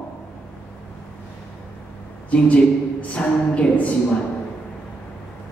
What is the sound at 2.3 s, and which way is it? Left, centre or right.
A woman's voice, left.